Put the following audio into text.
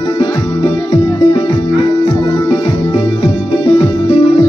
(no speech)